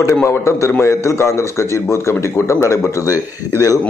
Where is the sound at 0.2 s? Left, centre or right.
Left.